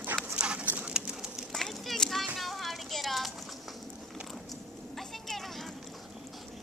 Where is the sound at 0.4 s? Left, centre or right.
Centre.